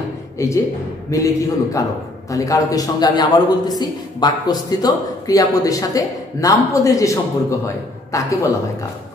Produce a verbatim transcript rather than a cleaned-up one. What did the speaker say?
এই যে মিলে কি হলো? কারক। তাহলে কারকের সঙ্গে আমি আবারও বলতেছি, বাক্যস্থিত ক্রিয়াপদের সাথে নামপদের যে সম্পর্ক হয় তাকে বলা হয় কারক।